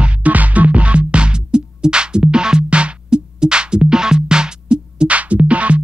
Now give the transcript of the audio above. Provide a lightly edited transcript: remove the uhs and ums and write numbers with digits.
(no speech)